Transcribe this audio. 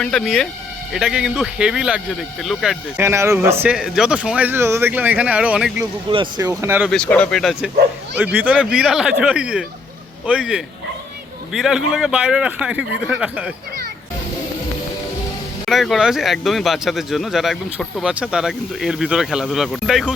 নিয়ে এটাকে কিন্তু হেভি লাগছে দেখতে। Look at this. এখানে আরো ঘুরছে, যত সময় আছে যত দেখলাম এখানে আরো অনেকগুলো কুকুর আসছে, ওখানে আরো বেশ কটা পেট আছে, ওই ভিতরে বিড়াল আছে, ওই যে বিড়ালগুলোকে বাইরে রাখা হয়নি, ভিতরে রাখা হয়েছে। এটাকে করা হয়েছে একদমই বাচ্চাদের জন্য, যারা একদম ছোট্ট বাচ্চা তারা কিন্তু এর ভিতরে খেলাধুলা করতে। এটাই খুব।